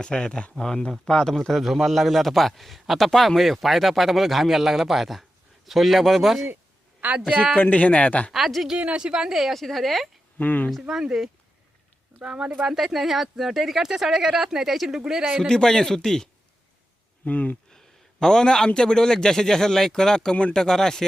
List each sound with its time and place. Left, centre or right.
0.0 s a man's voice: centre
7.2 s speech: centre
7.5 s speech: left
8.3 s a man's voice: centre
9.0 s a man's voice: centre
10.3 s speech: left
10.8 s speech: centre
15.4 s speech: centre
17.2 s speech: left
17.7 s a man's voice: centre